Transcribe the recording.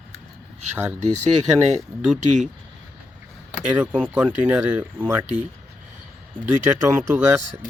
সার দিয়েছি। এখানে দুটি এরকম কন্টেনারের মাটি, দুইটা টমেটো গাছ।